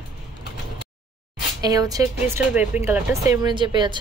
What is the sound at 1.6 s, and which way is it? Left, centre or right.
Speech, centre.